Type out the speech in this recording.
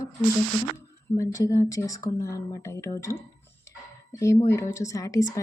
పూజ కూడా మంచిగా చేసుకున్నాను అనమాట ఈరోజు. ఏమో ఈరోజు సాటిస్ఫై.